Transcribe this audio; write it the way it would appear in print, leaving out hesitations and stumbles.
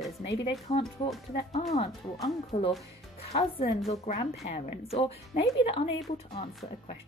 Maybe they can't talk to their aunt or uncle or cousins or grandparents, or maybe they're unable to answer a question.